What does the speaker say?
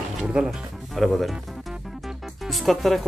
Buradalar arabalarım. Üst katlara.